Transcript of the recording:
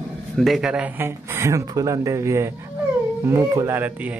देख रहे हैं फूलन देवी है, मुंह फुला रहती है।